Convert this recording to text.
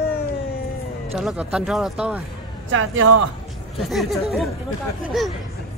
Tsa los kom tag nrho los tau. Tsa tiag ho.